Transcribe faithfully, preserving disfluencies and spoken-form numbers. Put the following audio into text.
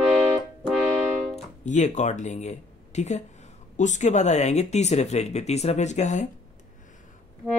ये कॉर्ड लेंगे, ठीक है। उसके बाद आ जाएंगे तीसरे फ्रेज पे। तीसरा फ्रेज क्या है?